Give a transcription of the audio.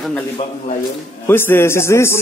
Nalibang ang lion. Who is this? Is this?